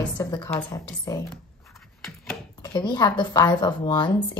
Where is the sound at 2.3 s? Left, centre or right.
Centre.